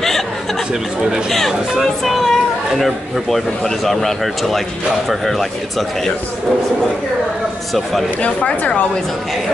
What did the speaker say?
Same expectations on this side. And her boyfriend put his arm around her to comfort her, like, it's okay. Yes. So funny. No, farts are always okay.